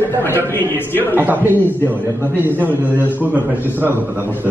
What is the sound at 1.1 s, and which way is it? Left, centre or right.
Speech, right.